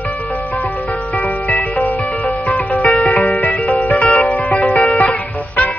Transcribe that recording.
(no speech)